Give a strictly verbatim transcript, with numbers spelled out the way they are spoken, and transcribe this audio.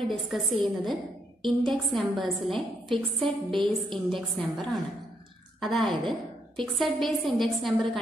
Discuss ചെയ്യുന്നത് index നമ്പേഴ്സിലെ fixed base index number ആണ്. അതായത് fixed base index number.